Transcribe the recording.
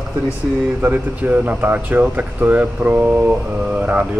Který si tady teď natáčel, tak to je pro rádio.